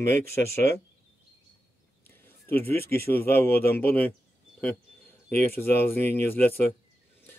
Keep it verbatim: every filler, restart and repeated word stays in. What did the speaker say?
Krzesze. Tu drzwiczki się urwały od ambony. Nie wiem, czy zaraz z niej nie zlecę.